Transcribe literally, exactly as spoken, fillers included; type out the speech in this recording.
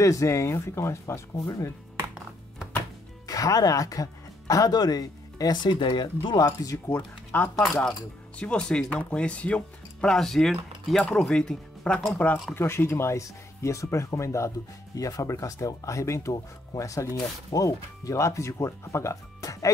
Desenho fica mais fácil com o vermelho. Caraca, adorei essa ideia do lápis de cor apagável. Se vocês não conheciam, prazer e aproveitem para comprar, porque eu achei demais e é super recomendado. E a Faber-Castell arrebentou com essa linha, uou, de lápis de cor apagável. É